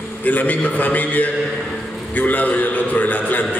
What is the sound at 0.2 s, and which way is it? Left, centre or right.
A man's voice, left.